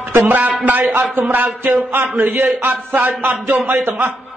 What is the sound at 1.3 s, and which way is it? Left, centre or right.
A man's voice, right.